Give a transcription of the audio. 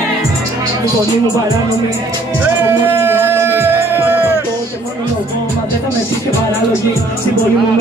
Η φωνή μου παράνομη, από μόνη μου άνομη. Πάνω από αυτό και μόνο λογό, μα δεν θα με πεις και παράλογη. Στην πόλη μου.